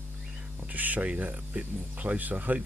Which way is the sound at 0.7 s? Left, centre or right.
Right.